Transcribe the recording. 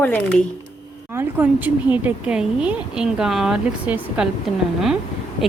పాలు కొంచెం హీట్ ఎక్కాయి, ఇంకా హార్లిక్స్ వేసి కలుపుతున్నాను.